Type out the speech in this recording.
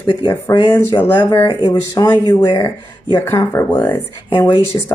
With your friends, your lover, it was showing you where your comfort was and where you should start.